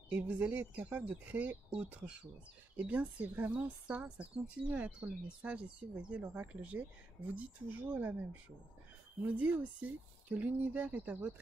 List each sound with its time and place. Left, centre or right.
0.1 s speech: right
9.2 s speech: right